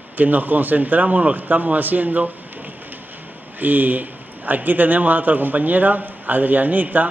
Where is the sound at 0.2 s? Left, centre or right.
Right.